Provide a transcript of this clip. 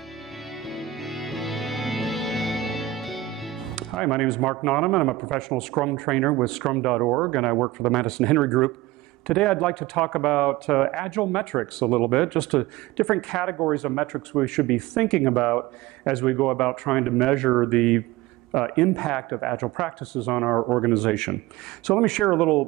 Hi, my name is Mark Nottemann. I'm a professional Scrum trainer with Scrum.org, and I work for the Madison Henry Group. Today I'd like to talk about Agile metrics a little bit, just different categories of metrics we should be thinking about as we go about trying to measure the impact of Agile practices on our organization. So let me share a little